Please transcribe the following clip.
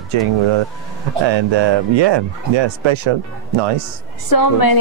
And yeah, special, nice. So many.